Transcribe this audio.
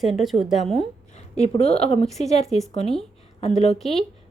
ఏంటో చూద్దాము. ఇప్పుడు ఒక మిక్సీ జార్ తీసుకొని అందులోకి